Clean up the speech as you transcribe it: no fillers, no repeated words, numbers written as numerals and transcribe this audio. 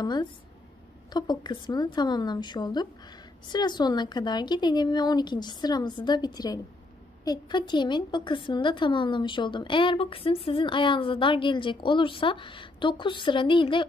Topuk kısmını tamamlamış olduk. Sıra sonuna kadar gidelim ve 12. sıramızı da bitirelim. Evet, patiğimin bu kısmını da tamamlamış oldum. Eğer bu kısım sizin ayağınıza dar gelecek olursa 9 sıra değil de